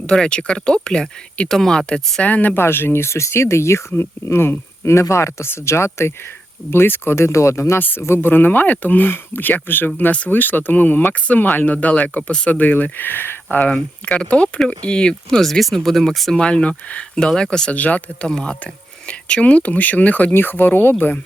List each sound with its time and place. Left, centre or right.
0.0 s speech: centre
2.2 s speech: left
2.6 s speech: left
3.9 s speech: left
4.8 s speech: left
5.5 s speech: left
6.7 s speech: left
7.8 s speech: left
13.6 s speech: left; by 16.0 s centre
16.3 s speech: centre
17.7 s speech: left
18.3 s speech: centre
18.6 s speech: left
20.3 s speech: left